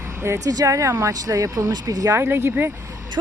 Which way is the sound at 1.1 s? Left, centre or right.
Right.